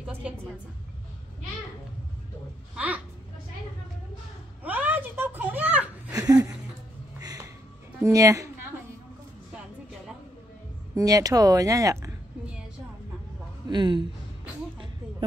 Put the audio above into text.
Có kia của mình hả? À, chị tao không đấy. Nhẹ. Nhẹ thổ nhá nhở. Ừ.